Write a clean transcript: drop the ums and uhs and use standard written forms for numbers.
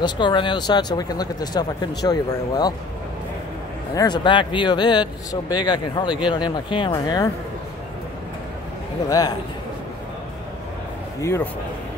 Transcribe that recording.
Let's go around the other side so we can look at this stuff I couldn't show you very well. And there's a back view of it. It's so big I can hardly get it in my camera here. Look at that. Beautiful.